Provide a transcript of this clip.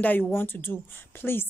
That you want to do, please.